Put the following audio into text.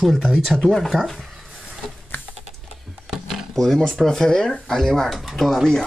Suelta dicha tuerca, podemos proceder a elevar todavía